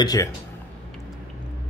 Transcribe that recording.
છે.